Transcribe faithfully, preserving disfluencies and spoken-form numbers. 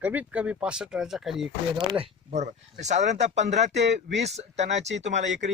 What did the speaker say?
कमीत कमी पासष्ट टनाच्या खाली एकरी येणार नाही. बरोबर. साधारणतः पंधरा ते वीस टनाची तुम्हाला एकरी.